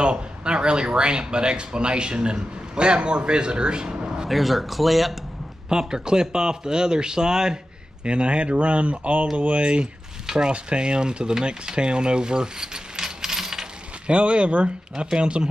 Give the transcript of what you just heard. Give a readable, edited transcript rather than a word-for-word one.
Not really rant, but explanation, and we have more visitors. There's our clip. Popped our clip off the other side, and I had to run all the way across town to the next town over. However, I found some